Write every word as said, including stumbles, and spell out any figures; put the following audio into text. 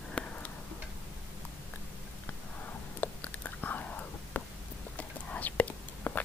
I hope it has been.